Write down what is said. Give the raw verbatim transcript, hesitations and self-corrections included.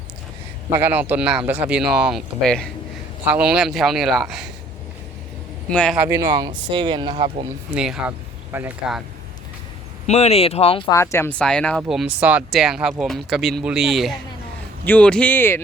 มากับน้องต้นน้ำด้วยครับพี่น้องก็ไป พักโรงแรมแถวนี้ละ เมื่อยครับพี่น้องเซเว่นนะครับผมนี่ครับบรรยากาศ เมื่อนี่ท้องฟ้าแจ่มใสนะครับผมสอดแจ้งครับผมกบินบุรี อยู่ที่